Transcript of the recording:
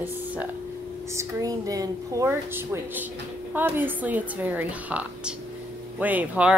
This screened-in porch, which obviously it's very hot. Wave hard.